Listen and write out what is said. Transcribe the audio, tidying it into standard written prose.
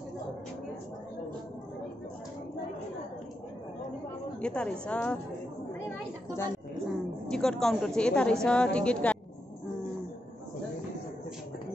यता रहेछ। Ticket counter चाहिँ यता रहेछ। टिकट।